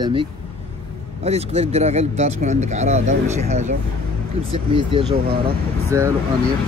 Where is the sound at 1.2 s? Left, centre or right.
Centre.